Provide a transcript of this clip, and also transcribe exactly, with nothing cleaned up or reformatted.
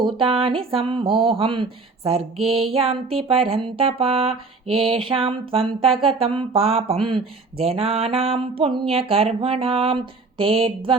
भूतानि सम्मोहं सर्गे यान्ति परन्तप। येषां त्वन्तगतं पापं जनानां पुण्यकर्मणां ते।